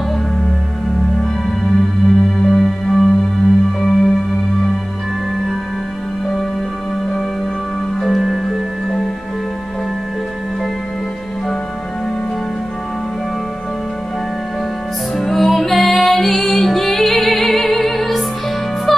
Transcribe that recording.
Too many years.